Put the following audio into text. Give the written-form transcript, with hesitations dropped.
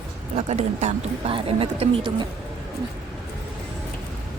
แล้วก็เดินตามตรงป้ายไปมันก็จะมีตรงเนี้ย